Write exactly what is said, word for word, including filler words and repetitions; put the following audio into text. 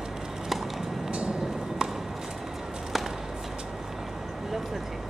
Love thirty.